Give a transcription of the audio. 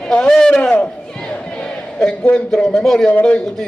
Ahora, Encuentro, Memoria, Verdad y Justicia.